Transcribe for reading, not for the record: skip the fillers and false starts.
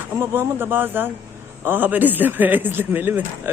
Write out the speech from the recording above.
Ama babamın da bazen haber izlemeli mi?